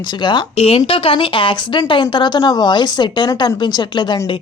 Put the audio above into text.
గా. ఏంటో కానీ యాక్సిడెంట్ అయిన తర్వాత నా వాయిస్ సెట్ అయినట్టు అనిపించట్లేదండి.